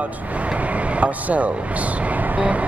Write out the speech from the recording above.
Ourselves.